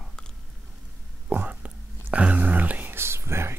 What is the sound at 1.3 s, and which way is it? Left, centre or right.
Whispering, right.